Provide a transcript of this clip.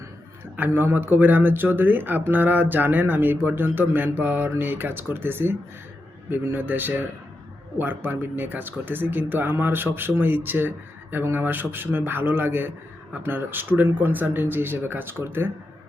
আমি মোহাম্মদ কবির আহমেদ চৌধুরী। আপনারা জানেন আমি এই পর্যন্ত ম্যান পাওয়ার নিয়ে কাজ করতেছি, বিভিন্ন দেশে ওয়ার্ক পারমিট নিয়ে কাজ করতেছি। কিন্তু আমার সবসময় ইচ্ছে এবং আমার সবসময় ভালো লাগে আপনার স্টুডেন্ট কনসালটেন্সি হিসেবে কাজ করতে।